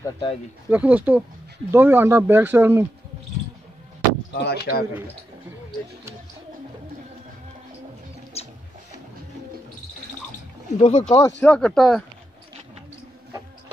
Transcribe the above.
کٹا ہے جی۔ ویکھو دوستو، دوویں آنڈا بیک سائیڈ نوں۔ کالا شاہ کٹا۔ دوستو، کالا سیاہ کٹا ہے۔